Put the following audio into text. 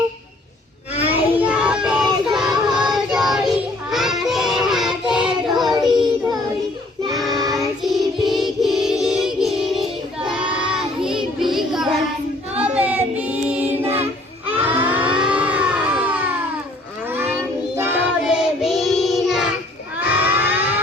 I তবে সহচরী, হাতে হাতে ধরি ধরি নাচিবি ঘিরি ঘিরি, গাহিবি গান তবে বীণা, আমি তবে বীণা।